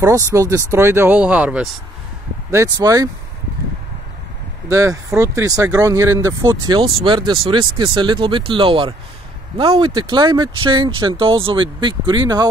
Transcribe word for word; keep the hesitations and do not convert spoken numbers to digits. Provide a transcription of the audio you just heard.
Frost will destroy the whole harvest. That's why the fruit trees are grown here in the foothills, where this risk is a little bit lower. Now with the climate change and also with big greenhouse